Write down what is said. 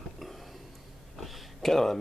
Kind of a